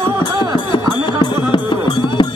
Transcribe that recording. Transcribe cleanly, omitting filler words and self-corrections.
আমি কাৰো কথা নুশুনো।